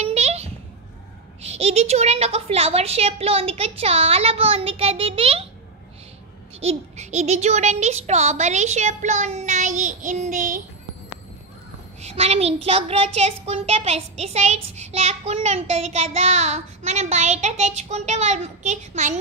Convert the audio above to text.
ఇది చూడండి, ఒక ఫ్లవర్ షేప్లో ఉంది కదా, చాలా బాగుంది కదా ఇది. ఇది చూడండి, స్ట్రాబెర్రీ షేప్లో ఉన్నాయి. ఇది మనం ఇంట్లో గ్రో చేసుకుంటే పెస్టిసైడ్స్ లేకుండా ఉంటుంది కదా. మనం బయట తెచ్చుకుంటే వాళ్ళకి.